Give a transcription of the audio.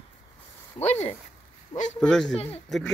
Боже. Боже, Подожди.